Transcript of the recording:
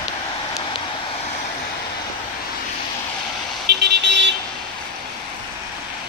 (no speech)